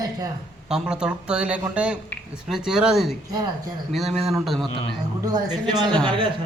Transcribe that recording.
పంపులో తొడుకుతుంది, లేకుంటే స్ప్రే చేయరాదు. ఇది మీద మీదనే ఉంటుంది మొత్తం ఇది. గుడ్డు.